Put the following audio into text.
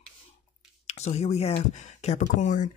So here we have Capricorn.